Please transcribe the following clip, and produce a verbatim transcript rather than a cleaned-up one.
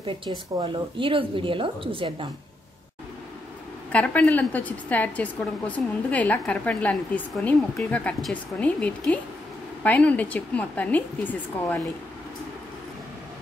Prepare చేసుకోవాలో ఈరోజు వీడియోలో చూసేద్దాం. కరపెండలంతో చిప్స్ తయారు చేసుకోవడం కోసం ముందుగా ఇలా కరపెండలాన్ని తీసుకొని ముక్కలుగా కట్ చేసుకొని వీటికి పైన ఉండే చెక్కు మొత్తాన్ని తీసేసుకోవాలి.